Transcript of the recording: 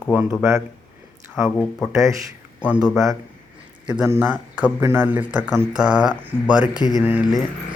ಒಂದು ಬ್ಯಾಗ್ ಹಾಗೂ ಪೊಟ್ಯಾಶ್ ಒಂದು ಬ್ಯಾಗ್. ಇದನ್ನು ಕಬ್ಬಿನಲ್ಲಿರ್ತಕ್ಕಂತಹ ಬರ್ಕಿನಲ್ಲಿ.